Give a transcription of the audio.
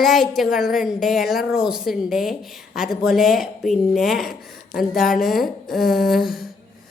Item കളറുണ്ട്, ഇളം rose ഉണ്ട്, അതുപോലെ പിന്നെ എന്താണ്.